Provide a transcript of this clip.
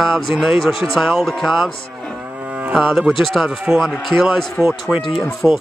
Calves in these, or I should say older calves, that were just over 400 kilos, 420 and 4.